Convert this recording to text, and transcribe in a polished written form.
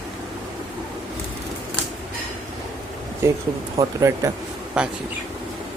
যে খুব ভদ্র একটা পাখি।